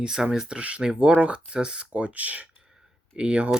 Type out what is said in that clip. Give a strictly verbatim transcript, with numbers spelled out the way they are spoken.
Мій самий страшний ворог — це скотч. І його.